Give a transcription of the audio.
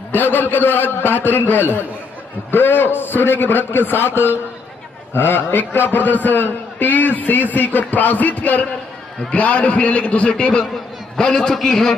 देवगम के द्वारा बेहतरीन गोल, 2-0 की बढ़त के साथ एक्का ब्रदर्स TCC को पराजित कर ग्रैंड फिनाले की दूसरी टीम बन चुकी है।